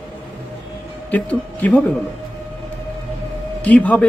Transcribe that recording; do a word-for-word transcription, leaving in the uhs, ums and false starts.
কিন্তু কিভাবে হলো? কিভাবে?